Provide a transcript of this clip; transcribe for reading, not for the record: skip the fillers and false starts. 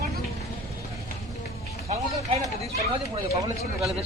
খাই না তো, শোল মাছই পড়ে যাবে, কপালে ছিল।